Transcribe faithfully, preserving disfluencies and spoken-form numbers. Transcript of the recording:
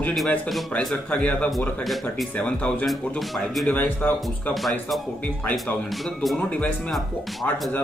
Device का जो price रखा गया था वो रखा गया thirty seven thousand और जो five G device था उसका प्राइस था forty five thousand. मतलब दोनों डिवाइस में आपको आठ हजार।